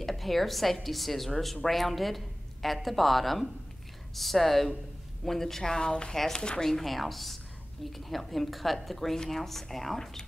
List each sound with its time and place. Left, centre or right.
0.0 s a woman's voice: centre; by 6.6 s left
6.6 s a woman's voice: centre